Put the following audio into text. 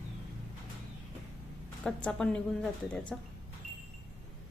कच्चा पण निघून जातो त्याचा.